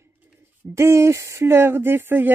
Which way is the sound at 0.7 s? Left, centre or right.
Right.